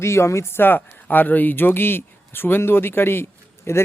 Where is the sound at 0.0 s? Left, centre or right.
Left.